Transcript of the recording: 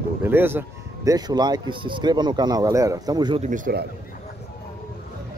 Beleza? Deixa o like, se inscreva no canal, galera. Tamo junto e misturado.